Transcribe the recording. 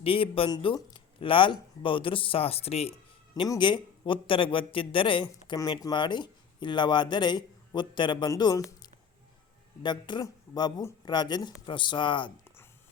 D ಬಂದು ಲಾಲ್ ಬಹದ್ದೂರ್ ಶಾಸ್ತ್ರಿ. ನಿಮಗೆ ಉತ್ತರ ಗೊತ್ತಿದ್ದರೆ ಕಮೆಂಟ್ ಮಾಡಿ, ಇಲ್ಲವಾದರೆ ಉತ್ತರ ಬಂದು ಡಾಕ್ಟರ್ ಬಾಬು ರಾಜೇಂದ್ರ ಪ್ರಸಾದ್.